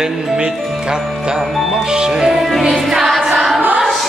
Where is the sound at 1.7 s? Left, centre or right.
Centre.